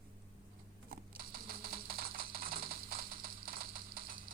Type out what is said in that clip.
(no speech)